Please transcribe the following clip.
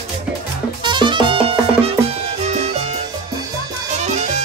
(no speech)